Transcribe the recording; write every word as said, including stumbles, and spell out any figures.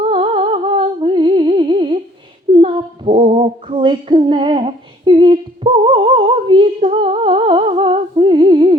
На поклик не відповідали.